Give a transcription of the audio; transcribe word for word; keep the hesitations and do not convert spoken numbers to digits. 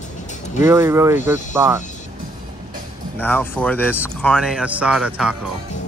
Really, really good spot. Now for this carne asada taco.